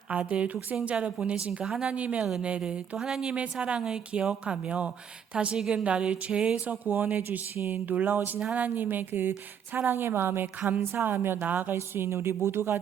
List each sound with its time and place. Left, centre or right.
0.1 s a woman's voice: right
6.8 s speech: right